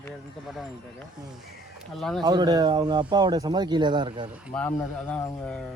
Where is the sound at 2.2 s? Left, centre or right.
Centre.